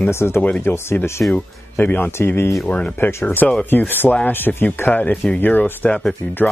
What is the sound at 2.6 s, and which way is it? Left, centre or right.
Speech, left.